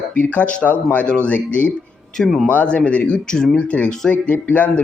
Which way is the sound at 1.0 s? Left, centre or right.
Left.